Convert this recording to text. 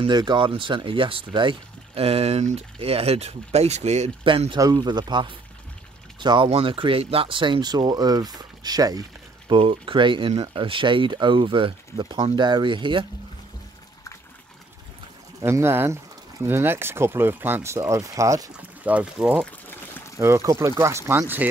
In the garden centre yesterday, and it had basically bent over the path. So I want to create that same sort of shape, but creating a shade over the pond area here. And then the next couple of plants that I've had, that I've brought, there are a couple of grass plants here.